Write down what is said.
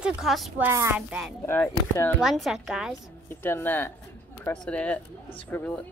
To cross where I've been. Alright, you've done. One sec, guys. You've done that. Cross it out. Scribble it.